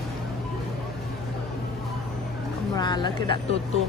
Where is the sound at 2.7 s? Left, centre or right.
Centre.